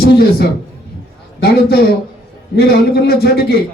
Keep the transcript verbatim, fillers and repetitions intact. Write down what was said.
Issue చేశారు. దానితో మీరు అనుకున్న చోటికి.